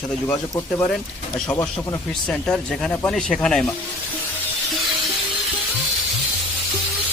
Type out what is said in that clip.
সাথে যোগাযোগ করতে পারেন। আর সবার স্বপ্ন ফিশ সেন্টার, যেখানে পানি সেখানেই মাছ।